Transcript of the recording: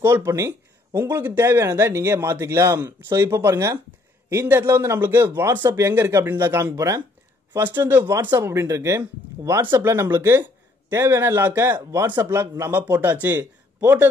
Scroll பண்ணி உங்களுக்கு தேவையானதை நீங்கள் மாற்றிக்கலாம். ஸோ இப்போ பாருங்கள், இந்த இடத்துல வந்து நம்மளுக்கு வாட்ஸ்அப் எங்கே இருக்குது அப்படின்னு தான் காமிக்க போகிறேன். ஃபஸ்ட்டு வந்து வாட்ஸ்அப் அப்படின்னு இருக்குது. வாட்ஸ்அப்பில் நம்மளுக்கு தேவையான லாக்கை வாட்ஸ்அப் லாக் நம்ம போட்டாச்சு. போட்ட.